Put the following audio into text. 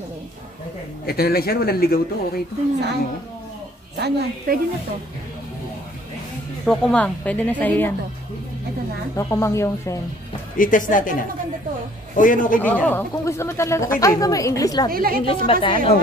Ito na lang siya, walang ligaw to. Okay to. Saan? Saan yan? Pwede na to. Rokumang, pwede na sa'yo yan. Ito na. Rokumang Yongsen. I-test natin ah. Maganda to. Oh, yan okay din yan. Oo, kung gusto mo talaga. Ay, Okay din. ba English lang. English ba tayo?